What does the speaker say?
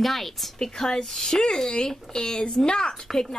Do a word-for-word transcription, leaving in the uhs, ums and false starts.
Night. Because she is not Pignite.